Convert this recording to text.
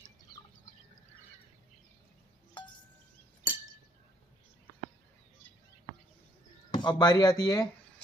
अब बारी आती है।